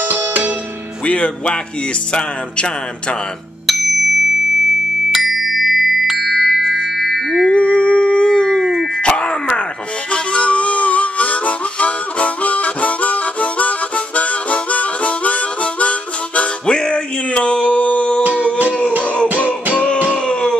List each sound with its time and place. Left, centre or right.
0.0 s music: right
1.0 s music: left
3.6 s music: centre
7.5 s howl: left
8.9 s groan: left
10.1 s harmonica: left
16.6 s music: left
19.2 s music: right
19.7 s music: left
20.1 s a sound: left